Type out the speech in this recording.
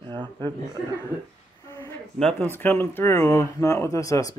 Yeah, nothing's coming through. Not with this